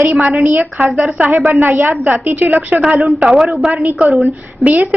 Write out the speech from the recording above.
तरी माननीय खासदार साहेबांना या जातीचे लक्ष घालून टॉवर उभारणी करून BSNL.